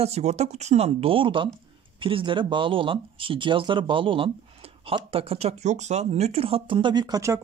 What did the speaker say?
Sigorta kutusundan doğrudan prizlere bağlı olan, cihazlara bağlı olan hatta kaçak yoksa nötr hattında bir kaçak.